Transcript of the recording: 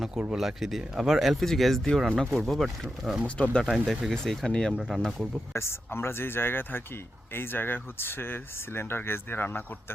করব লাকড়ি দিয়ে, আবার এলপিজি গ্যাস দিয়েও রান্না করব, but most of the time দেখা গেছে এখানেই আমরা রান্না করব। আমরা যেই জায়গায় থাকি এই জায়গায় হচ্ছে সিলিন্ডার গ্যাস দিয়ে রান্না করতে।